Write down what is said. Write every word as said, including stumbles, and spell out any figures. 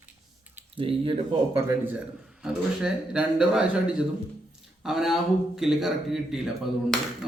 ഈ ഒരു പോപ്പറിൽ അടിച്ചായിരുന്നു അത്. പക്ഷേ രണ്ട് പ്രാവശ്യം അടിച്ചതും അവൻ ആ ഹുക്കിൽ കറക്റ്റ് കിട്ടിയില്ല. അപ്പോൾ അതുകൊണ്ട്.